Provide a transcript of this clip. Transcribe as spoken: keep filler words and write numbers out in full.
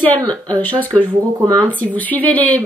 Deuxième euh, chose que je vous recommande, si vous suivez les